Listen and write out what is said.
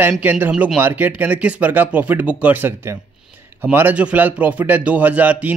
Time के अंदर हम लोग मार्केट के अंदर किस प्रकार प्रॉफिट बुक कर सकते हैं। हमारा जो फिलहाल प्रॉफिट है 2000,